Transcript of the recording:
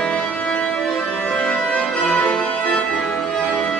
(no speech)